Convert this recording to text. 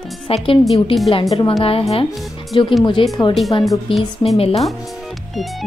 Second beauty blender मंगाया है जो कि मुझे 31 रुपीज़ में मिला।